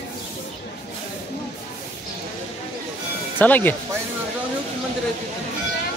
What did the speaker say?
चला की. पायरीवर जाऊन येऊ की मंदिर आहे तिथं.